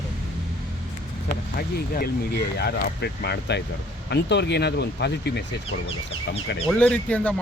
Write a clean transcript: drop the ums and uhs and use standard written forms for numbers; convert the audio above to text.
Sir, ಹಾಗೆ ಈಗ social media ಯಾರು ಆಪ್ರೇಟ್ ಮಾಡ್ತಾ ಇದ್ದಾರೋ ಅಂಥವ್ರಿಗೆ ಏನಾದರೂ ಒಂದು ಪಾಸಿಟಿವ್ ಮೆಸೇಜ್ ಕೊಡ್ಬೋದಾ ಸರ್ ತಮ್ಮ ಕಡೆ? ಒಳ್ಳೆ ರೀತಿಯಿಂದ.